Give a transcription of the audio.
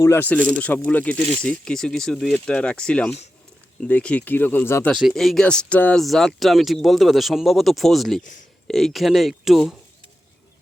ফুল আসছিল কিন্তু সবগুলো কেটে দিছি, কিছু কিছু দুই একটা রাখছিলাম। দেখি কীরকম জাত আসে। এই গাছটার জাতটা আমি ঠিক বলতে পারছি, সম্ভবত ফজলি। এইখানে একটু।